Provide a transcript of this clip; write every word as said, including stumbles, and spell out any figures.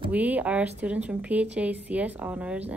We are students from P H A C S Honors.